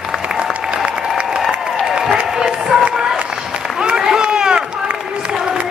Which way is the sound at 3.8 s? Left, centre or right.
Centre.